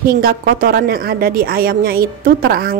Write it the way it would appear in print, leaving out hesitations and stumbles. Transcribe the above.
Hingga kotoran yang ada di ayamnya itu terangkat.